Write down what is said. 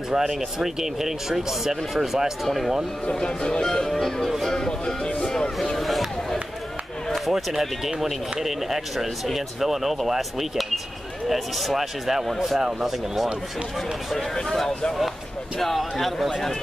Riding a 3-game hitting streak, 7 for his last 21. Fortin had the game-winning hit in extras against Villanova last weekend as he slashes that one foul, 0-1.